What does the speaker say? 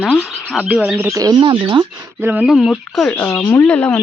அப்படி வளர்ந்துருக்கு. என்ன அப்படின்னா இதில் வந்து முட்கள் முள்ளெல்லாம் வந்து.